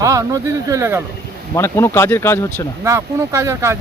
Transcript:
হ্যাঁ, নদীতে চলে গেল। মানে কোনো কাজের কাজ হচ্ছে না। না, কোনো কাজের কাজ।